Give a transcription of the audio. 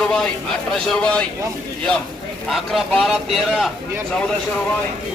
रुपये, 1800 रुपये, एम 11, 12, 13, 1400 रुपये.